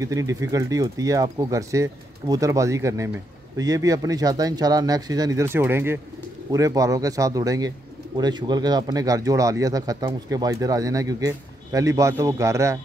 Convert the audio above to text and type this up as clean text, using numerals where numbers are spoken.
कितनी डिफ़िकल्टी होती है आपको घर से कबूतरबाजी करने में। तो ये भी अपनी छत है, इंशाल्लाह नेक्स्ट सीज़न इधर से उड़ेंगे, पूरे पारों के साथ उड़ेंगे, पूरे शुगल के साथ। अपने घर जो उड़ा लिया था ख़त्म, उसके बाद इधर आ जाना, क्योंकि पहली बात तो वो घर है।